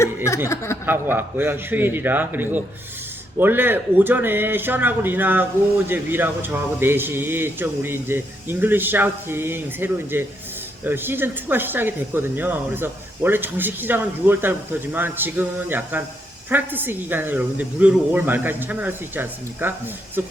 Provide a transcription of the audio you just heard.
하고 왔고요. 휴일이라. 그리고 원래 오전에 션하고 리나하고 이제 윌하고 저하고 넷이 좀 우리 이제 English shouting 새로 이제 시즌 2가 시작이 됐거든요. 그래서 원래 정식 시작은 6월 달부터지만 지금은 약간 practice 기간에 여러분들 무료로 5월 말까지 참여할 수 있지 않습니까? 그래서.